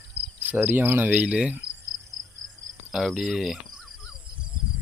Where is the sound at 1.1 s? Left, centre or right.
Right.